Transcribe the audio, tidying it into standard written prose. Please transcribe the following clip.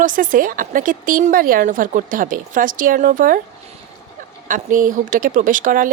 প্রসেসে আপনাকে তিনবার ইয়ার্ন ওভার করতে হবে। First yarn over আপনি হুকটাকে প্রবেশ করালেন।